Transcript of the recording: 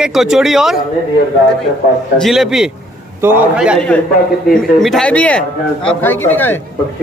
कचौड़ी और जिलेबी, तो मिठाई भी है। आप खाए कि नहीं खाए?